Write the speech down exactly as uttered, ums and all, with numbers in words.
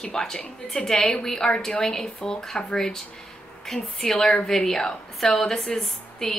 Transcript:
Keep watching. Today we are doing a full coverage concealer video. So this is the